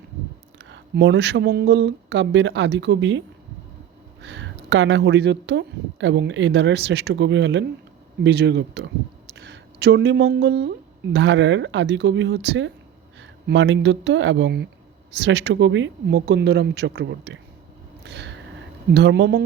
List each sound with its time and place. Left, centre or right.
0.6 s speech: right
18.0 s a sound: right
18.9 s speech: right